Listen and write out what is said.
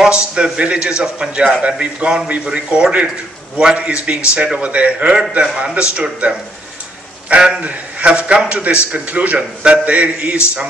Across the villages of Punjab, and we've gone, we've recorded what is being said over there, heard them, understood them, and have come to this conclusion that there is some.